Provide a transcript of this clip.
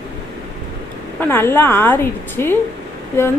இப்போ நல்லா ஆறிடுச்சு. இதை வந்து